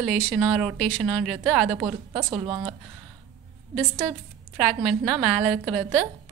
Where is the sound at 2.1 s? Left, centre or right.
Centre.